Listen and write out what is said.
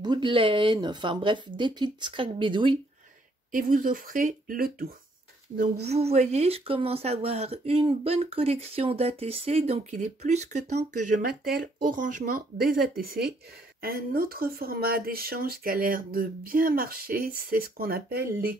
Bouts de laine, enfin bref, des petites scrap bidouilles, et vous offrez le tout. Donc vous voyez, je commence à avoir une bonne collection d'ATC, donc il est plus que temps que je m'attelle au rangement des ATC. Un autre format d'échange qui a l'air de bien marcher, c'est ce qu'on appelle les